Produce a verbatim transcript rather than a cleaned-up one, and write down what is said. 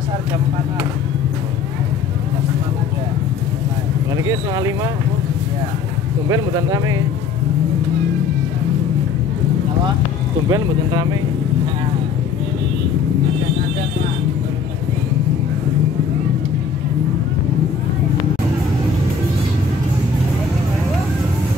Pasar jam empat. Jam empat ada. Lah niki setengah lima. Iya. Tumben mboten rame. Apa? Tumben mboten rame. Nah, kadang-kadang, Pak, baru mesti.